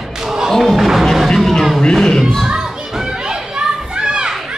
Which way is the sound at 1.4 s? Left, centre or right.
Centre.